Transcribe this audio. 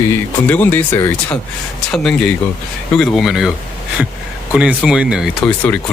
이 군데군데 있어요. 이 찾는 게 이거 여기도 보면은 군인 숨어 있네요. 이 토이스토리.